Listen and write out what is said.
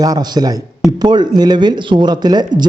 അറസ്റ്റിലായി. ഇപ്പോൾ നിലവിൽ സൂറത്തിലെ